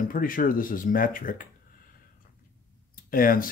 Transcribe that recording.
I'm pretty sure this is metric. And